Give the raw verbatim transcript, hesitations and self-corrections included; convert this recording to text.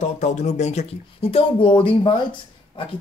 Tal, tal do Nubank aqui. Então, o Golden Bytes, aqui.